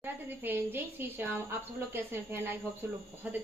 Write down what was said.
Radhe friend, जय श्री श्याम। आप सब लोग कैसे हैं friend? I hope सब लोग बहुत।